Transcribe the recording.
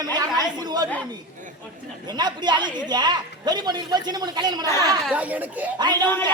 யாருனாலும் ஓடுவோம் நீ. என்ன இப்படி அழைக்குது? பெரிய பொண்ணு இருக்கும்போது சின்ன பொண்ணு கல்யாணம் பண்ண எனக்கு.